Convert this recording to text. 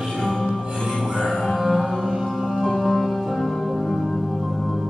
You anywhere.